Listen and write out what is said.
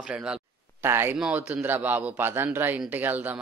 Friend వాళ్ళు time అవుతుందిరా బాబు, పదండ్రా ఇంటికి వెళ్దాం.